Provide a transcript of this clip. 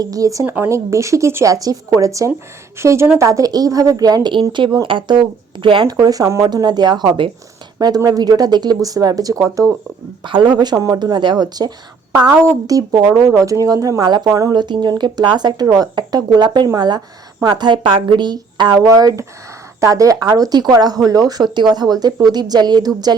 এগিয়েছেন, অনেক বেশি কিছু অ্যাচিভ করেছেন, সেই জন্য তাদের এইভাবে গ্র্যান্ড এন্ট্রি এবং এত গ্র্যান্ড করে সম্বর্ধনা দেওয়া হবে। মানে তোমরা ভিডিওটা দেখলে বুঝতে পারবে যে কত ভালোভাবে সম্বর্ধনা দেওয়া হচ্ছে। পা অবধি বড় রজনীগন্ধার মালা পরানো হলো তিনজনকে, প্লাস একটা গোলাপের মালা, মাথায় পাগড়ি, অ্যাওয়ার্ড, তাদের আরতি করা হলো। সত্যি কথা বলতে প্রদীপ জ্বালিয়ে, ধূপ জ্বালিয়ে।